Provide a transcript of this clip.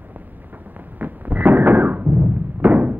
(no speech)